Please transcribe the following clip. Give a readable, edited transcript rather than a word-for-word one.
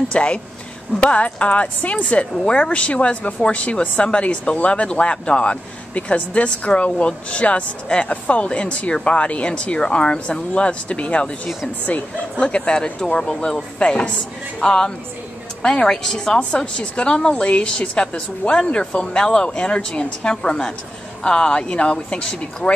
But it seems that wherever she was before, she was somebody's beloved lapdog, because this girl will just fold into your body, into your arms, and loves to be held, as you can see. Look at that adorable little face. At any rate, she's good on the leash. She's got this wonderful mellow energy and temperament. You know, we think she'd be great.